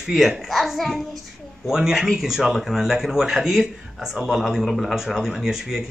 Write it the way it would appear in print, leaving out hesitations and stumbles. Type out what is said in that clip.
يشفيك. أرجو أن يشفيك وأن يحميك إن شاء الله كمان. لكن هو الحديث أسأل الله العظيم رب العرش العظيم أن يشفيك.